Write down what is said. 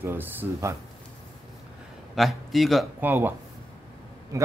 个示范。来，第一个看有无？应该。